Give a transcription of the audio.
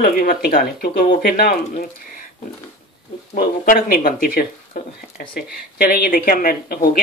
अभी मत निकालें क्योंकि वो फिर ना वो कड़क नहीं बनती फिर ऐसे। चलें ये देखिए मैं हो गया।